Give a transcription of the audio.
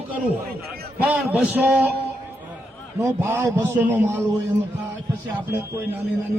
કરવું, પણ 200 નો ભાવ 200 નો માલ હોય એનો થાય. પછી આપણે કોઈ નાની નાની.